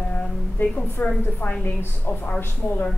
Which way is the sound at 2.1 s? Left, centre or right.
Left.